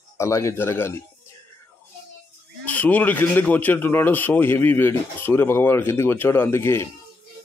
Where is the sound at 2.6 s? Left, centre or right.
Centre.